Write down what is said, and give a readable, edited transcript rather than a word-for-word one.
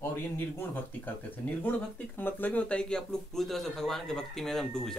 और ये निर्गुण भक्ति करते थे। निर्गुण भक्ति का मतलब ये होता है कि आप लोग पूरी तरह से भगवान के भक्ति में एकदम डूब।